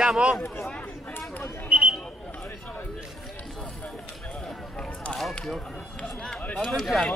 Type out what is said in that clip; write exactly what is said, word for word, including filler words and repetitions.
Andiamo? Ah, ok, ok.